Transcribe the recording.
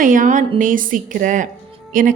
நேசிக்கிற. எனக்கு.